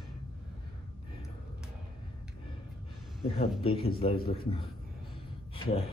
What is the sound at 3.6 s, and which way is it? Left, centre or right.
Speech, centre.